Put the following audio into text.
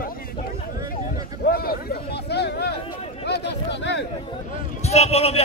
Кусан полбон.